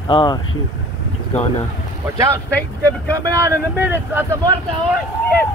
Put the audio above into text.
Oh shoot, it's gone now. Watch out, Satan's gonna be coming out in a minute. Santa Muerte, oh shit.